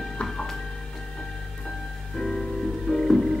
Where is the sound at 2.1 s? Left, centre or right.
Centre.